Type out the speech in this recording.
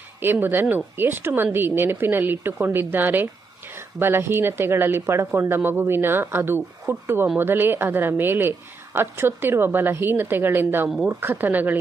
ಎಂಬುದನ್ನು ಎಷ್ಟು ಮಂದಿ ನೆನಪಿನಲ್ಲಿಟ್ಟುಕೊಂಡಿದ್ದಾರೆ? ಬಲಹೀನತೆಗಳಲ್ಲಿ ಪಡಕೊಂಡ ಮಗುವಿನ ಅದು ಹುಟ್ಟುವ ಮೊದಲೇ ಅದರ ಮೇಲೆ ಅಚ್ಚೊತ್ತಿರುವ ಬಲಹೀನತೆಗಳಿಂದ, ಮೂರ್ಖತನಗಳಿಂದ.